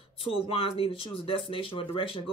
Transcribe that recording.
Two of Wands, need to choose a destination or direction to go.